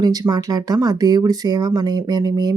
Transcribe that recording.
గురించి మాట్లాడతాం. ఆ దేవుడి సేవ మనం ఏం.